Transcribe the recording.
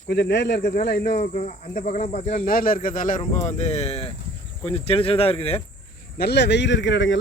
கொஞ்சம் நேரில் இருக்கிறதுனால இன்னும் அந்த பக்கம்லாம் பார்த்தீங்கன்னா நேரில் இருக்கிறதால ரொம்ப வந்து கொஞ்சம் சின்ன சின்னதாக இருக்குது. நல்ல வெயில் இருக்கிற இடங்கள்ல.